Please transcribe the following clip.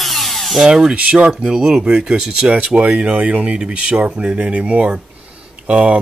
Now, I already sharpened it a little bit because that's why, you know, you don't need to be sharpening it anymore.